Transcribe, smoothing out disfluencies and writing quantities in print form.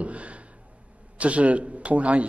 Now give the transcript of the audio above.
这是通常以。